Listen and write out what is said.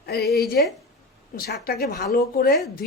এই যে শাকটাকে ভালো করে ধুয়ে।